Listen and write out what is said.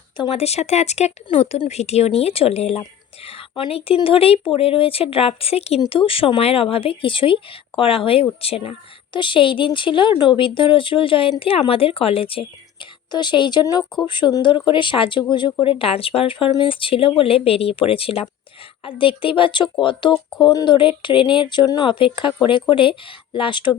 তোমাদের সাথে আজকে একটা নতুন ভিডিও নিয়ে চলে এলাম। অনেক দিন ধরেই পড়ে রয়েছে ড্রাফটসে, কিন্তু সময়ের অভাবে কিছুই করা হয়ে উঠছে না। তো সেই দিন ছিল রবীন্দ্র নজরুল জয়ন্তী আমাদের কলেজে। তো সেই জন্য খুব সুন্দর করে সাজুগুজু করে ডান্স পারফরমেন্স ছিল বলে বেরিয়ে পড়েছিলাম। আর দেখতেই পাচ্ছ কতক্ষণ ধরে ট্রেনের জন্য অপেক্ষা করে করে লাস্ট।